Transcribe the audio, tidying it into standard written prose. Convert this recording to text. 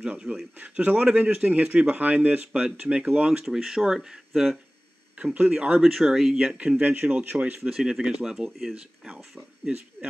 Results, really. So there's a lot of interesting history behind this, but to make a long story short, the completely arbitrary yet conventional choice for the significance level is alpha, is